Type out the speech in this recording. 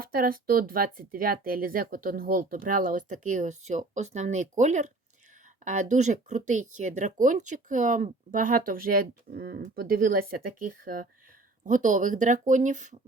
Автора 129 Alize Cotton Gold обрала ось такий ось основний колір. Дуже крутий дракончик. Багато вже подивилася таких готових драконів.